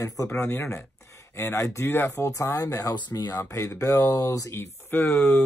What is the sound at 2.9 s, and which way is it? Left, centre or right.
Speech, left.